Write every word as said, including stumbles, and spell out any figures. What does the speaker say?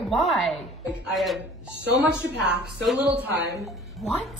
Why? Like, I have so much to pack, so little time. What?